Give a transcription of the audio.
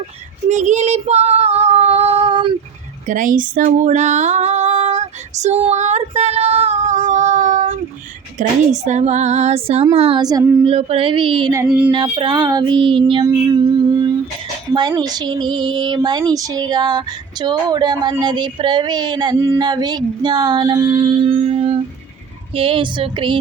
మిగిలిపో క్రైస్తవుడా సువార్తలో. క్రైస్తవ సమాజంలో ప్రవీణన్న ప్రావీణ్యం, మనిషిని మనిషిగా చూడమన్నది ప్రవీణన్న విజ్ఞానం. యేసుక్రీస్తు.